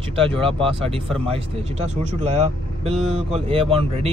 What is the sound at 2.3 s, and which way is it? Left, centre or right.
Speech, centre.